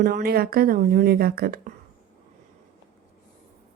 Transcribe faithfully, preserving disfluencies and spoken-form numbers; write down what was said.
ಅವನಿಗೆ ಹಾಕೋದು, ಅವ್ನು ಇವನಿಗೆ ಹಾಕೋದು.